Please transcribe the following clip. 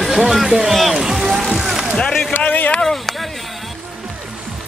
Gyerünk, Levi, gyerünk!